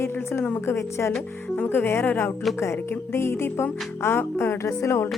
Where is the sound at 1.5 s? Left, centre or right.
Left.